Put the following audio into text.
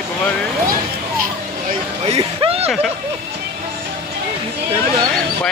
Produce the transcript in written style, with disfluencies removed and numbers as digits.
Kumari.